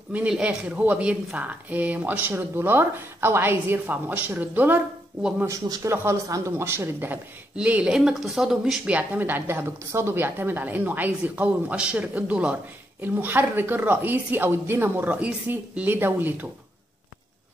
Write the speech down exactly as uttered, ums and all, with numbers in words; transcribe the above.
من الآخر هو بينفع مؤشر الدولار أو عايز يرفع مؤشر الدولار، ومش مشكلة خالص عنده مؤشر الذهب. ليه؟ لأن اقتصاده مش بيعتمد على الذهب، اقتصاده بيعتمد على انه عايز يقوي مؤشر الدولار، المحرك الرئيسي أو الدينامو الرئيسي لدولته.